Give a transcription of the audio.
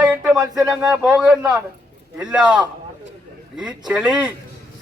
ഇട്ട് മത്സ്യങ്ങൾ പോകുന്നതാണ്. ഇല്ല, ഈ ചെളി.